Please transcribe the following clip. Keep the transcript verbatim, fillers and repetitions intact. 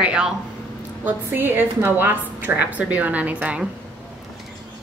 All right, y'all. Let's see if my wasp traps are doing anything.